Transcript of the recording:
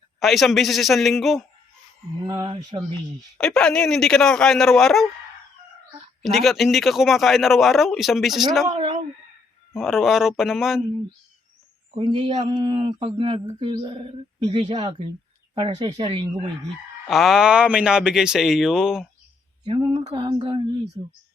Ah, isang beses isang linggo. Mga isang bisis. Ay, paano yun? Hindi ka nakakain araw-araw? Hindi ka kumakain araw-araw? Isang beses lang. Araw-araw. Araw-araw pa naman. Kundi ang pag nagbigay sa akin, para sa isang linggo mahigit. Ah, may nabigay sa iyo. Yung mga kahanggang dito.